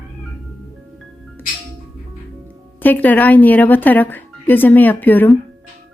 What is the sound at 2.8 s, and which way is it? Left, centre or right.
Speech, centre.